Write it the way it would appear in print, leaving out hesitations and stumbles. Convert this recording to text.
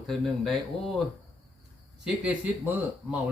เทื่อหนึ่งได้ โอ้ สิกได้ 10 มื้อ เมา